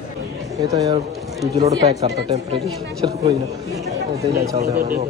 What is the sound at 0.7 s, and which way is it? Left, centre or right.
Speech, centre.